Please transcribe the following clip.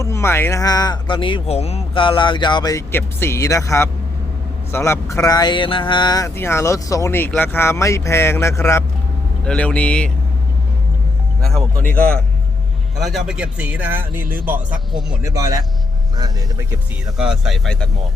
รุ่นใหม่นะฮะ ตอนนี้ผมกำลังจะเอาไปเก็บสีนะครับ สำหรับใครนะฮะ ที่หารถโซนิกราคาไม่แพงนะครับ เร็วๆนี้ นะครับผมตอนนี้ก็ กำลังจะเอาไปเก็บสีนะฮะ นี่รื้อเบาะซักพรมหมดเรียบร้อยแล้วนะเดี๋ยวจะไปเก็บสีแล้วก็ใส่ไฟตัดหมอก